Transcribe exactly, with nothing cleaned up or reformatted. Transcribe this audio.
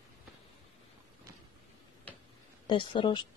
This little